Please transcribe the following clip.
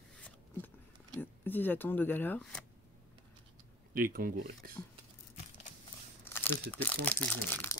Zizaton de Galar. Et Kangourex. Ça, c'était point fusion.